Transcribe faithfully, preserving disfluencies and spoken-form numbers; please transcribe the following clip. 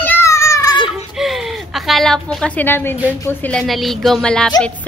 Akala po kasi namin doon po sila naligo malapit.